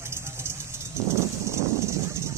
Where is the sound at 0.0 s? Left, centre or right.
Right.